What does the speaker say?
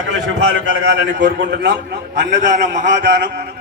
సకల శుభాలు కలగాలని కోరుకుంటున్నాం. అన్నదానం మహాదానం.